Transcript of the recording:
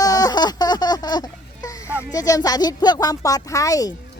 เจ๊เจมส์สาธิตเพื่อความปลอดภัย